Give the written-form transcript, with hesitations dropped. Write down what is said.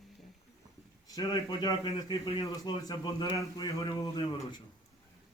Щира й подяка і низький поклін висловиться Бондаренку Ігорю Володимировичу.